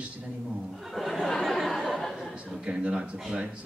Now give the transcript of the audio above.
Interested anymore. It's a little game they like to play. It's